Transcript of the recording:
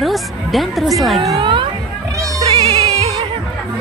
Terus dan terus lagi. 3.